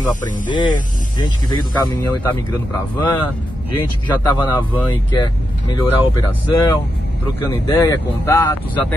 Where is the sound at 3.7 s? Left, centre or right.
Centre.